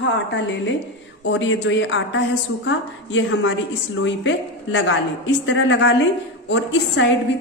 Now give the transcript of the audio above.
आटा ले ले और ये जो ये आटा है सूखा, ये हमारी इस लोई पे लगा ले, इस तरह लगा ले। और इस साइड भी।